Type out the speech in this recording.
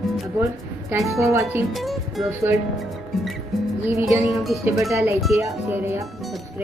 അപ്പോൾ thanks for watching Bros World. ഈ video നിങ്ങൾക്ക് ഇഷ്ടപ്പെട്ടാൽ ലൈക്ക് ചെയ്യുക, ഷെയർ ചെയ്യുക, സബ്സ്ക്രൈബ്.